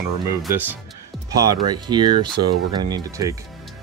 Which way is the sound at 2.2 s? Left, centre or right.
Right.